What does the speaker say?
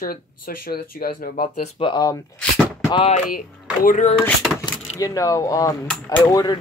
So sure that you guys know about this, but I ordered, you know, I ordered.